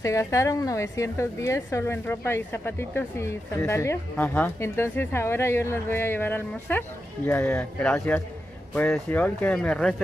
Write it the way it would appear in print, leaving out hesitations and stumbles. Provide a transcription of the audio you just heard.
Se gastaron 910 solo en ropa y zapatitos y sandalias. Sí. Ajá. Entonces ahora yo las voy a llevar a almorzar. Ya, gracias. Pues yo el que me reste.